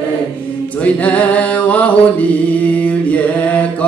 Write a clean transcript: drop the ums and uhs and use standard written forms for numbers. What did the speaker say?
Tũine wahũnirie.